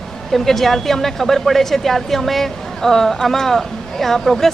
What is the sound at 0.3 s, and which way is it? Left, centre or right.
Speech, centre.